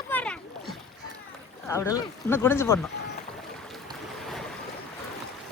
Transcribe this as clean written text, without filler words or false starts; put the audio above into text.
அப்படி இல்லை, இன்னும் குனிஞ்சு போடணும்.